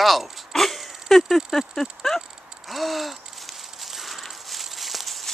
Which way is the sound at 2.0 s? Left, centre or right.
Centre.